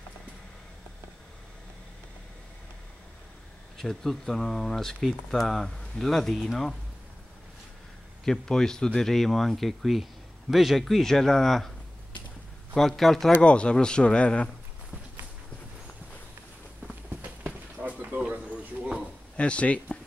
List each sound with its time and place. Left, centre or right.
3.7 s speech: centre
8.3 s speech: centre
12.7 s speech: centre
13.4 s speech: left
17.2 s a sound: right
19.3 s speech: left